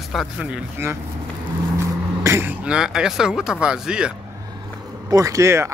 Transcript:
Estados Unidos, né? Essa rua tá vazia porque